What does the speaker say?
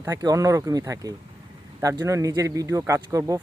থাকে, অন্যরকমই থাকে। তার জন্য নিজের ভিডিও কাজ করব।